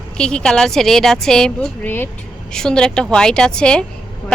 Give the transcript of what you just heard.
কি কি কালার আছে? রেড আছে, রেড, সুন্দর একটা হোয়াইট আছে।